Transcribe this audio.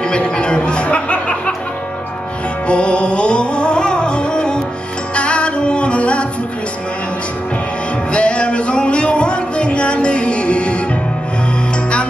You're making me nervous. Oh, I don't want a lot for Christmas. There is only one thing I need. I'm